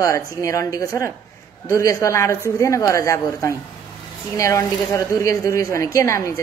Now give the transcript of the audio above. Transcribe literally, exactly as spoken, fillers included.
गर चिक्ने रन्डीको छोरा, दुर्गेशको लाडो चुक्दैन गर जाबोहरू तै। चिक्ने रन्डीको छोरा दुर्गेश दुर्गेश भने के नाम लिन्छ?